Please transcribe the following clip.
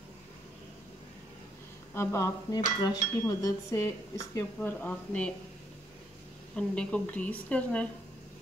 अब आपने ब्रश की मदद से इसके ऊपर आपने अंडे को ग्रीस करना है।